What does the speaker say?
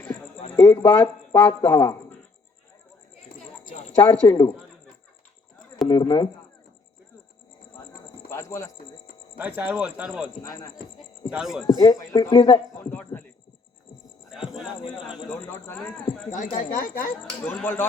1 बाद 5 धावा, 4 चेंडू. निर्णय. पाच बॉल असतील रे. नाही, चार बॉल, चार बॉल, नाही नाही, चार ball. A please. दोन डॉट झाले, दोन डॉट झाले. काय काय काय काय? दोन बॉल डॉट.